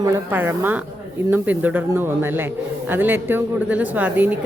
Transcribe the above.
നമ്മൾ പഴമ ഇന്നും പിന്തുടർന്നു പോകുന്നല്ലേ. അതിലേറ്റവും കൂടുതൽ സ്വാധീനിക്കുന്ന.